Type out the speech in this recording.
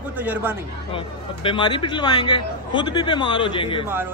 कोई तजर्बा नहीं। हाँ, बीमारी भी डलवाएंगे, खुद भी बीमार हो जाएंगे। बीमार।